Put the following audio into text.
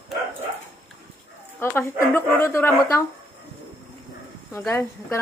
Kau kasih tunduk dulu tu rambut kau. Nah, guys, sekarang.